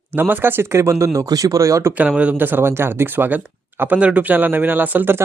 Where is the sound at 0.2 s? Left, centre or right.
Right.